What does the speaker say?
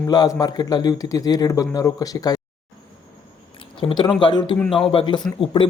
आज मार्केटला आली होती, तिथे रेट बघणार आहोत कसे काय. तर मित्रांनो, गाडीवर तुम्ही नाव बघलं असेल उपडे.